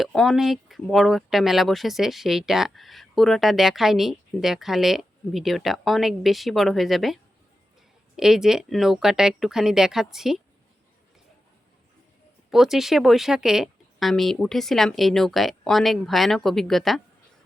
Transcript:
অনেক বড় একটা মেলা বসেছে, সেইটা পুরোটা দেখায়নি, দেখালে ভিডিওটা অনেক বেশি বড় হয়ে যাবে। এই যে নৌকাটা একটুখানি দেখাচ্ছি। 25শে বৈশাখে আমি উঠেছিলাম এই নৌকায়, অনেক ভয়ানক অভিজ্ঞতা।